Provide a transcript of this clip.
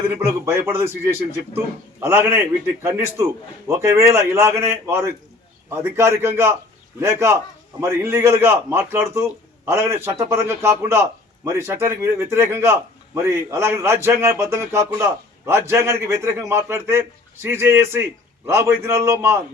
బెదిరింపులకు భయపడదు సిజేసీ అని చెప్తూ, అలాగనే వీటిని ఖండిస్తూ, ఒకవేళ ఇలాగనే వారు అధికారికంగా లేక మరి ఇల్లీగల్ గా మాట్లాడుతూ, అలాగనే చట్టపరంగా కాకుండా మరి చట్టానికి వ్యతిరేకంగా, మరి అలాగే రాజ్యాంగబద్ధంగా కాకుండా రాజ్యాంగానికి వ్యతిరేకంగా మాట్లాడితే సిజేఏసీ రాబోయే దినాల్లో మా